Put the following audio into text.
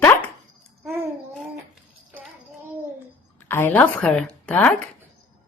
Tak? I love her, tak?